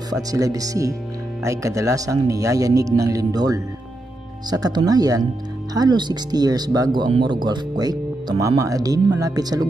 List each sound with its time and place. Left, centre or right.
0.1 s speech: centre